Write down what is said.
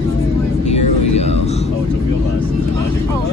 Here we go. Oh, it's a real bus. It's a magic bus.